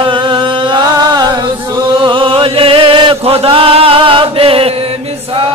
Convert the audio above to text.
रसूल खुदा बेमिसाल।